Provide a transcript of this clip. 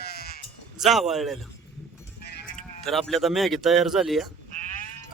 जावळलेलं. तर आपली आता मॅगी तयार झाली आहे.